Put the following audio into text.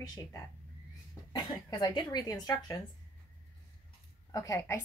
Appreciate that. Because I did read the instructions. Okay, I